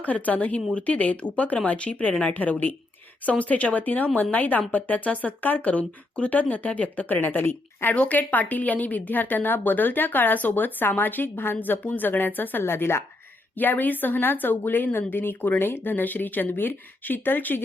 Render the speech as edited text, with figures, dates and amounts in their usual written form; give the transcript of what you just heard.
खर्चानं ही मूर्ती देत उपक्रमाची प्रेरणा ठरवली. संस्थेच्या वतीनं मन्नाई दाम्पत्याचा सत्कार करून कृतज्ञता व्यक्त करण्यात आली. ॲडव्होकेट पाटील यांनी विद्यार्थ्यांना बदलत्या काळासोबत सामाजिक भान जपून जगण्याचा सल्ला दिला. यावेळी सहना चौगुले, नंदिनी कुरणे, धनश्री चनवीर, शीतल चिगे.